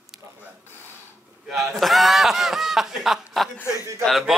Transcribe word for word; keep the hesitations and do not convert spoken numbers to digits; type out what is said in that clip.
Ja, Ja, de